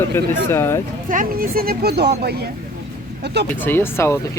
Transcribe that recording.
50. Це мені це не подобає. І це є сало таке.